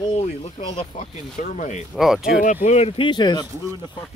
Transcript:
Holy, look at all the fucking thermite. Oh, dude. Oh, that blew into pieces. That blew into fucking.